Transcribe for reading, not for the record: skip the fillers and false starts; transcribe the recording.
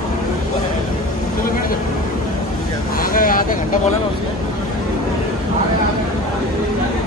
आधा घंटा बोला ना उसने।